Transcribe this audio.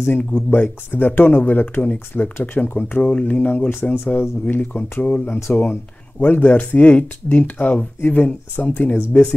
Using good bikes with a ton of electronics like traction control, lean angle sensors, wheelie control, and so on. While the RC8 didn't have even something as basic